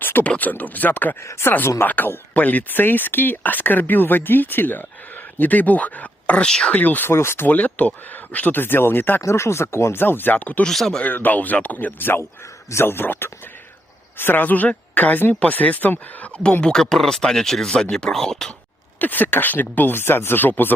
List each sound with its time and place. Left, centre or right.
0.0 s a sound: left
0.3 s speech: left
1.2 s speech: left
1.8 s speech: left
7.1 s speech: left
7.4 s speech: left
8.5 s speech: left
9.2 s speech: left
10.0 s speech: left
10.7 s speech: centre
11.0 s speech: left
16.4 s speech: centre
18.9 s speech: left